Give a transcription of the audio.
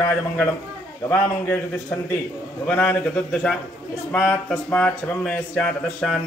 మంగళం. గవామంగేషు తిష్టంతి భువనాని చతుర్దశ యస్మాత్ తస్మాత్ శివం మే స్యాత్ తతః.